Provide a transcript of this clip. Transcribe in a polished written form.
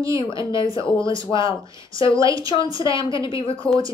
You and know that all is well. So later on today, I'm going to be recording.